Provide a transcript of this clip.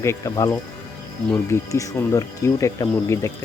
একটা ভালো মুরগি, কি সুন্দর কিউট একটা মুরগি দেখতে।